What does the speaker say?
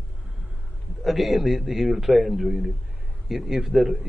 Again, he will try and join it. If